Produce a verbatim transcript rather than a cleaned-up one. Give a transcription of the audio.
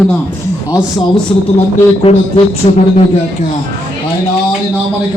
ఆశ అవసరతలన్నీ కూడా తీర్చబడును గాక. ఆయన నీ నామానికి.